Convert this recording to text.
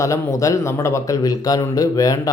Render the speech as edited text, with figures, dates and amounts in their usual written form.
സ്ഥലം മുതൽ നമ്മുടെ പക്കൽ വിൽക്കാനുണ്ട്. വേണ്ട.